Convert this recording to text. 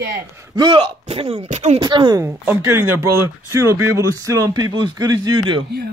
Dead. I'm getting there, brother. Soon I'll be able to sit on people as good as you do. Yeah.